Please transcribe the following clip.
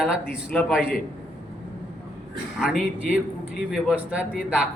दिसलं पाहिजे आणि जे कुठली व्यवस्था ते दाखव.